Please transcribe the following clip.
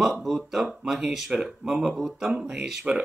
Bhutam Maheshwara, Mama Bhutam Maheshwara.